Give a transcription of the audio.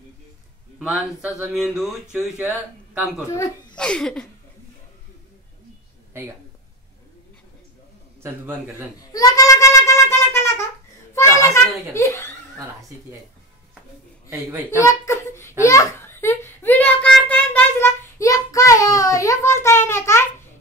माणसाचा मेंदू 24 वेळा काम करतो, नाही का? चल, तू बंद कर, चल. लका लका लका लका लका लका, पाहिलं का? हसी नाही केलं. मला हसी ती आहे. ऐ बाई, थांब. एक एक व्हिडिओ काढताय दाजीला एक काय हे बोलताय नाही काय?